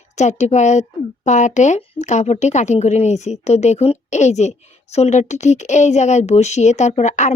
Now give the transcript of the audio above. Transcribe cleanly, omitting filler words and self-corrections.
চারটি পার্টে কাপড়টি কাটিং করে নিয়েছি। তো দেখুন, এই যে শোল্ডারটি ঠিক এই জায়গায় বসিয়ে তারপর আর।